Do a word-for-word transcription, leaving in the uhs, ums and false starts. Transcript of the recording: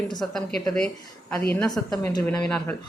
என்று சத்தம் கேட்டதே, அது என்ன சத்தம் என்று வினவினார்கள்.